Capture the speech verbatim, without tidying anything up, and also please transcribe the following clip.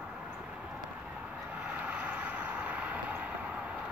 (no speech)